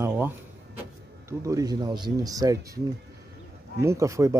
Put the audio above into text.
Ó, tudo originalzinho, certinho. Nunca foi